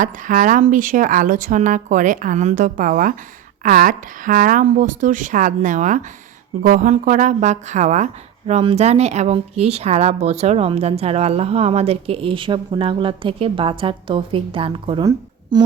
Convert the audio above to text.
হারাম বিষয়ে আলোচনা করে আনন্দ পাওয়া। 8, হারাম বস্তুর স্বাদ নেওয়া, গ্রহণ করা বা খাওয়া রমজানে এবং কি সারা বছর রমজান ছাড়াও। আল্লাহ আমাদেরকে এইসব গুণাগুলোর থেকে বাঁচার তৌফিক দান করুন।